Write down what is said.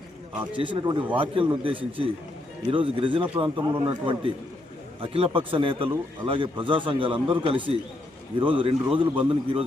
ఆ చేసినటువంటి వ్యాఖ్యలను ఉద్దేశించి ఈరోజు గిరిజన ప్రాంతంలో ఉన్నటువంటి అఖిలపక్ష నేతలు అలాగే ప్రజా సంఘాలు అందరూ కలిసి ఈరోజు 2 రోజులు బంద్కి ఈరోజు.